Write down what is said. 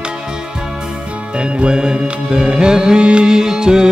And when they have reached